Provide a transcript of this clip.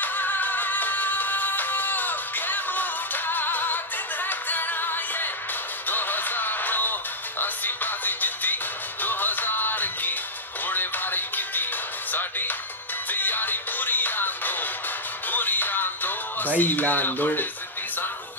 Bailando.